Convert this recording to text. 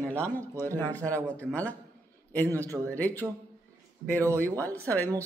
Anhelamos poder regresar a Guatemala, es nuestro derecho, pero igual sabemos.